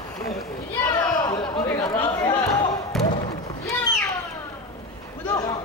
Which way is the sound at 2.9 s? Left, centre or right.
Centre.